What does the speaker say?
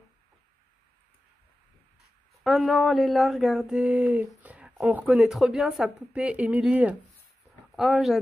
Oh non, elle est là, regardez. On reconnaît trop bien sa poupée Émilie. Oh, j'adore.